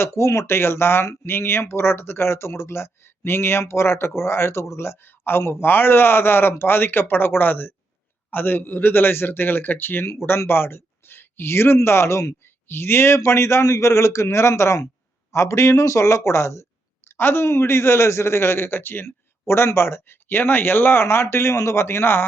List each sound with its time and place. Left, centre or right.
0.0 s speech: left
5.0 s a man's voice: left
17.1 s speech: left
20.2 s a man's voice: left